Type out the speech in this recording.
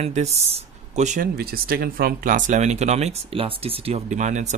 This question, which is taken from class 11 economics, elasticity of demand and supply.